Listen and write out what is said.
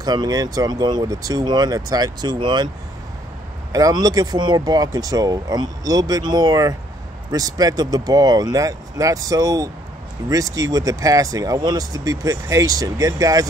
Coming in, so I'm going with a 2-1, a tight 2-1. And I'm looking for more ball control. I'm a little bit more respect of the ball, not so risky with the passing. I want us to be patient, get guys.